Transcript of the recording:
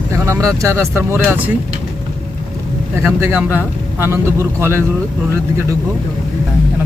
এখন আমরা চার রাস্তার মোড়ে আছি। এখান থেকে আমরা আনন্দপুর কলেজ রোডের দিকে ঢুকবো। কেন?